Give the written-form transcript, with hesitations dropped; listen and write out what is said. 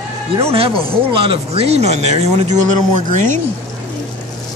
You don't have a whole lot of green on there. You want to do a little more green?